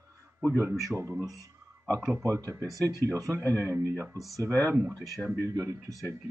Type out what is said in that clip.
Bu görmüş olduğunuz Akropol Tepesi Tilos'un en önemli yapısı ve muhteşem bir görüntü sevgili.